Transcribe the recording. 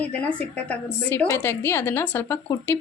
ಇದನ್ನ ಸಿಪ್ಪೆ ತೆಗೆದ್ಬಿಟ್ಟು ಸಿಪ್ಪೆ ತೆಗ್ದು ಅದನ್ನು ಸ್ವಲ್ಪ ಕುಟ್ಟಿ.